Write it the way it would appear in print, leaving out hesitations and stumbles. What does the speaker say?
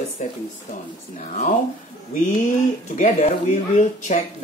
Stepping stones. Now, we together we will check.